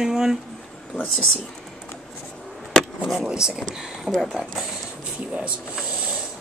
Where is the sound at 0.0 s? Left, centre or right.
Centre.